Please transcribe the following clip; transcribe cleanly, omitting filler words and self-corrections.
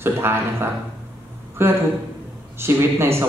สุดท้ายนะครับ เพื่อทุกชีวิตในส